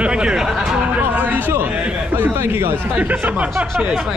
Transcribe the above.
Thank you. Oh, are you sure? Okay, thank you guys. Thank you so much. Cheers. Thank